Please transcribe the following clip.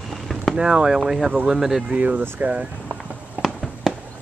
Now I only have a limited view of the sky.